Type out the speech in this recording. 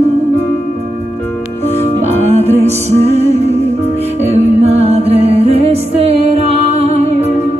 Madre sei e madre resterai.